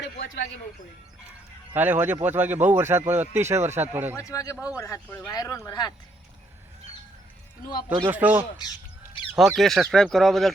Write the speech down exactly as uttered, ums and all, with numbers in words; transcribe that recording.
પાંચ વાગે બહુ પડે. કાલે હોજે પાંચ વાગે બહુ વરસાદ પડ્યો, અતિશય વરસાદ પડ્યો. પાંચ વાગે બહુ વરસાદ પડ્યો, વાયરો ને વરસાદ. તો દોસ્તો, સો કે સબસ્ક્રાઈબ કરવા બદલ.